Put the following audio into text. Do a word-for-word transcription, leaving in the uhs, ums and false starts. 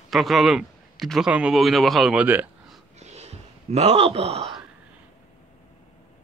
Bakalım. Git bakalım baba, oyuna bakalım hadi. Merhaba.